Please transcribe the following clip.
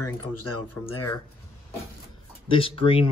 And comes down from there. This green